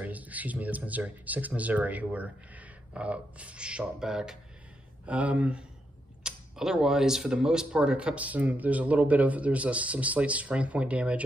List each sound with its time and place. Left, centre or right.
0.0 s speech: centre